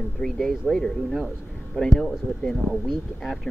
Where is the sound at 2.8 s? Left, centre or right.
Centre.